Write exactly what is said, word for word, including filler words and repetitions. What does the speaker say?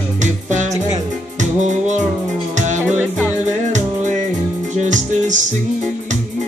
If I had the whole world, I would give it away just to see.